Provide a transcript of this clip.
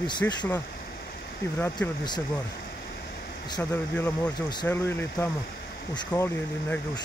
Bi sišla i vratila bi se gore. I sada bi bila možda u selu ili tamo u školi ili negde u